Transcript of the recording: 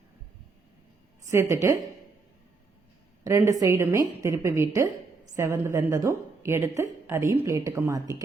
சேர்த்துட்டு ரெண்டு சைடுமே திருப்பி விட்டு செவந்து வெந்ததும் எடுத்து அதையும் பிளேட்டுக்கு மாற்றிக்க.